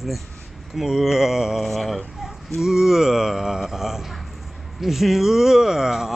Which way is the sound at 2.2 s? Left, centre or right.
Centre.